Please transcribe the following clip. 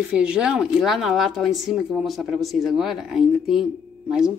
Feijão, e lá na lata, lá em cima, que eu vou mostrar pra vocês agora, ainda tem mais um.